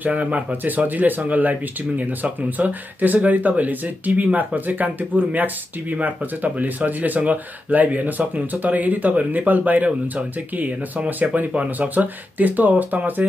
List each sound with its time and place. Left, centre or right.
0.0 s speech: right